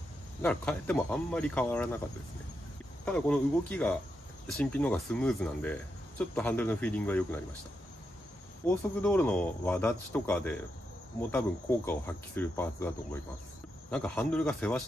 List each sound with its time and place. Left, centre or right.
0.4 s speech: centre
3.1 s speech: centre
8.6 s speech: centre
11.2 s cricket: centre
13.8 s speech: centre